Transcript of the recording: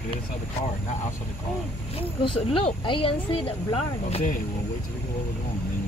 Get inside the car, not outside the car. Because look, I can see the blur. Okay, well, wait till we go where we're going. Then.